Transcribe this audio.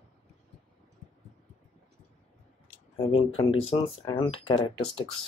Having conditions and characteristics.